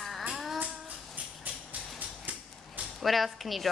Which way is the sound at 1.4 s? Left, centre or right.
Right.